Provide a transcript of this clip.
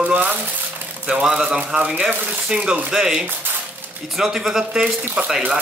One, the one that I'm having every single day. It's not even that tasty, but I